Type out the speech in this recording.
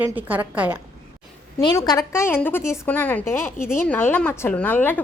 ఏంటి కరక్కాయ. నేను కరక్కాయ ఎందుకు తీసుకున్నానంటే ఇది నల్ల మచ్చలు, నల్లటి.